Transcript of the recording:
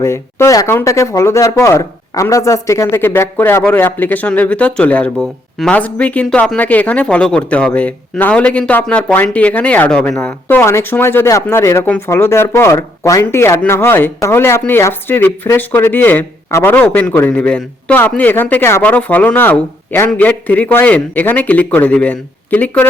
তো অ্যাকাউন্টটাকে ফলো দেওয়ার পর আমরা জাস্ট এখান থেকে ব্যাক করে আবারও অ্যাপ্লিকেশনের ভিতর চলে আসব। মাস্ট বি কিন্তু আপনাকে এখানে ফলো করতে হবে, না হলে কিন্তু আপনার পয়েন্টটি এখানে অ্যাড হবে না। তো অনেক সময় যদি আপনার এরকম ফলো দেওয়ার পর কয়েনটি অ্যাড না হয়, তাহলে আপনি অ্যাপসটি রিফ্রেশ করে দিয়ে আবারও ওপেন করে নেবেন। তো আপনি এখান থেকে আবারও follow now and get 3 coin এখানে ক্লিক করে দিবেন। ক্লিক করে।